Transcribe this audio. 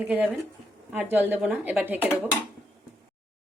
ঢেকে যাবেন, আর জল দেবো না, এবার ঢেকে দেবো।